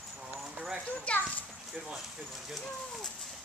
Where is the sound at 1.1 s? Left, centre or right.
Left.